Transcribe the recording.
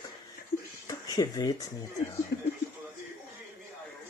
To się wytnie tam.